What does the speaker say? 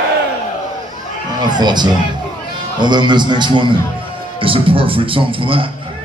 I thought so. Well, then this next one is a perfect song for that.